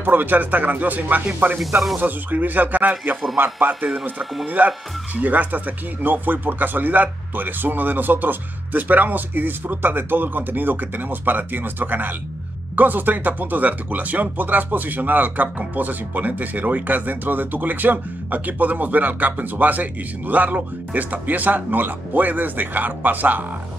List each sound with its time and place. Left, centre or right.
0.0 s speech: right
4.2 s speech: centre
4.5 s speech: right